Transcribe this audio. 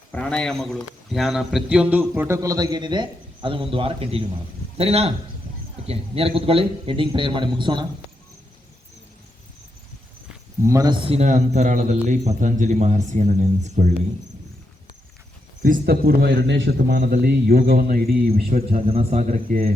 ಪ್ರಾಣಾಯಾಮಗಳು, ಧ್ಯಾನ, ಪ್ರತಿಯೊಂದು ಪ್ರೋಟೋಕಾಲ್ದಾಗ ಏನಿದೆ ಅದನ್ನು ಒಂದು ವಾರ ಕಂಟಿನ್ಯೂ ಮಾಡೋದು, ಸರಿನಾ? ಓಕೆ, ನೇರ ಕೂತ್ಕೊಳ್ಳಿ. ಎಂಡಿಂಗ್ ಪ್ರೇಯರ್ ಮಾಡಿ ಮುಗಿಸೋಣ. ಮನಸ್ಸಿನ ಅಂತರಾಳದಲ್ಲಿ ಪತಂಜಲಿ ಮಹರ್ಷಿಯನ್ನು ನೆನೆಸಿಕೊಳ್ಳಿ. ಕ್ರಿಸ್ತಪೂರ್ವ 2ನೇ ಶತಮಾನದಲ್ಲಿ ಯೋಗವನ್ನು ಇಡೀ ವಿಶ್ವ ಜನಸಾಗರಕ್ಕೆ.